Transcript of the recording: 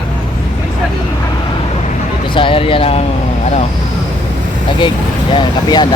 Dito sa area ng ano, Taguig. Yan, kapihan.